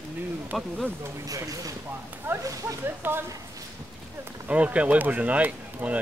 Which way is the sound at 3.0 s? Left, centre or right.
Right.